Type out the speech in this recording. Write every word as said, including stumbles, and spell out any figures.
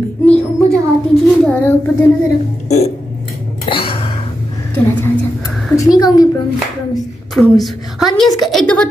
नहीं, मुझे हाथ नीचे नहीं जा रहा, ऊपर देना जरा। चला चला चला, कुछ नहीं कहूंगी, promise promise promise. हाँ नहीं, इसका एक दफा।